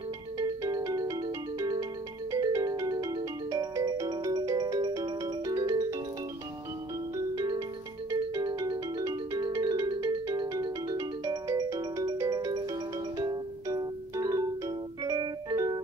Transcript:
(no speech)